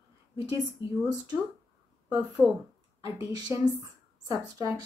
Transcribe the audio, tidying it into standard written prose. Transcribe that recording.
which is used to perform additions, subtractions.